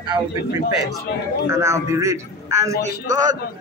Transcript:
I will be prepared and I will be ready. And if God